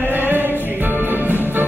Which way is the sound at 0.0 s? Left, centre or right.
Right.